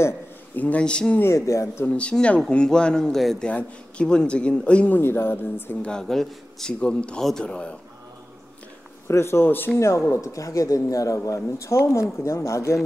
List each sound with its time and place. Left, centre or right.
0.6 s speech: centre
1.2 s speech: left
1.9 s speech: centre
3.4 s speech: centre
4.9 s speech: left
5.8 s speech: centre
9.0 s speech: left